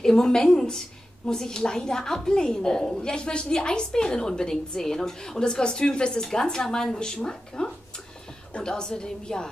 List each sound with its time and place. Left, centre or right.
0.0 s a woman's voice: centre